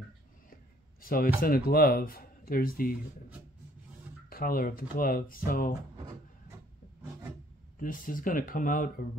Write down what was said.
So it's in a glove. There's the collar of the glove. So this is going to come out.